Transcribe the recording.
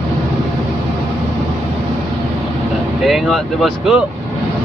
Kita tengok tu bosku.